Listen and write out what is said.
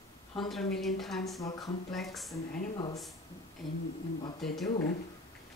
100 million times more complex than animals in what they do.